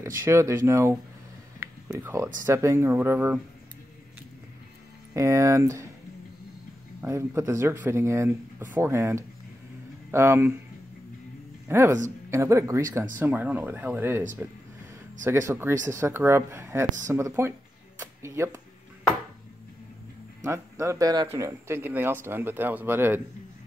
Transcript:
It should. There's no, what do you call it, stepping or whatever. And I even put the Zerk fitting in beforehand. And I've got a grease gun somewhere. I don't know where the hell it is, but so I guess we'll grease this sucker up at some other point. Yep. Not a bad afternoon. Didn't get anything else done, but that was about it.